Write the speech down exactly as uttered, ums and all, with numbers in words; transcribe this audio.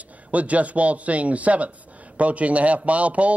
with Just Waltzing seventh. Approaching the half-mile pole.